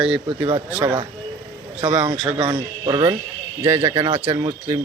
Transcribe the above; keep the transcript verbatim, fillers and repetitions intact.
এই প্রতিবাদ সভা সবাই অংশগ্রহণ করবেন। যে যেখানে আছেন মুসলিম।